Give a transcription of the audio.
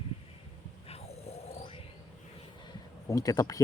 คงจะตะเพียน